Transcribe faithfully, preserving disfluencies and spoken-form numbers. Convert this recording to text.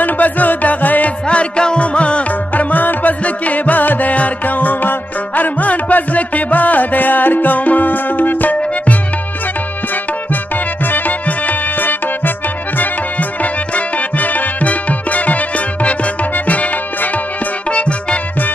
به زه دغه اظهار کومه، ارمان په زړه کې به د یار کومه، ارمان په زړه کې به د یار کومه.